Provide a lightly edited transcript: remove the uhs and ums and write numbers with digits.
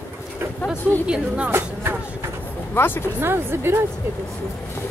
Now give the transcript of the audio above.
Кроссовки наши. Ваши? Надо забирать это все.